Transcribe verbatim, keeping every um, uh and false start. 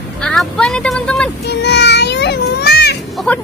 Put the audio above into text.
Apa nih teman-teman? Ini ayo rumah. Oh,